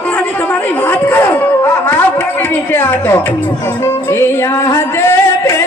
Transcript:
તમારી વાત કરો. આ હાવ ખોટી છે આ તો. એ આજે.